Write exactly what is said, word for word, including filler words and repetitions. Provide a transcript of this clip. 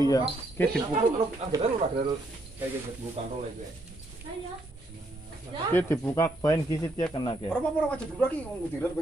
Iya, ki dibuka. Kayak gitu bukan rol gue. Ki dibuka baen gisit ya kena ke. Ora apa-apa, ora wajib lagi wong.